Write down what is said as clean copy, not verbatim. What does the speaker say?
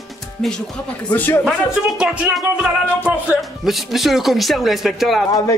Mais je ne crois pas que c'est... Monsieur, Madame, si vous continuez encore, vous allez aller au poste. Monsieur le commissaire ou l'inspecteur là, avec.